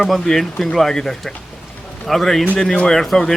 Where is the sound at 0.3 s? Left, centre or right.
Centre.